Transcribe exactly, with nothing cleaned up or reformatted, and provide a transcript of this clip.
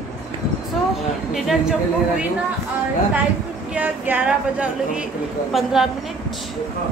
So dinner ᱡᱚᱢ ᱠᱚ ᱦᱩᱭᱱᱟ ᱟᱨ ᱴᱟᱭᱤᱢ ᱦᱩᱭ ᱜᱮᱭᱟ ᱜᱮᱭᱟᱨᱟ ᱵᱟᱡᱟᱜ ᱞᱟᱹᱜᱤᱫ ᱯᱚᱱᱨᱚ ᱢᱤᱱᱤᱴ᱾